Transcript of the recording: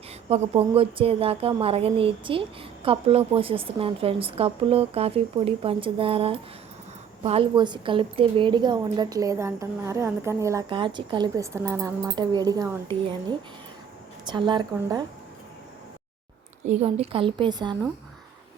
ఒక పొంగు వచ్చేదాకా మరగనిచ్చి కప్పులో పోసేస్తున్నాను ఫ్రెండ్స్. కప్పులో కాఫీ పొడి, పంచదార, పాలు పోసి కలిపితే వేడిగా ఉండట్లేదు అంటున్నారు. అందుకని ఇలా కాచి కలిపిస్తున్నాను అనమాట, వేడిగా ఉంటాయి అని చల్లారకుండా. ఇగోండి కలిపేశాను.